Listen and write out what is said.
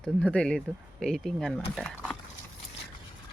అవుతుందో తెలీదు, వెయిటింగ్ అనమాట.